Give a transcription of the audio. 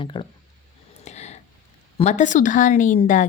ಮತ ಸುಧಾರಣೆಯಿಂದಾಗಿ.